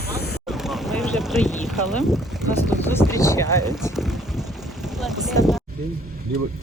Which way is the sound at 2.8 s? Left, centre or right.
Centre.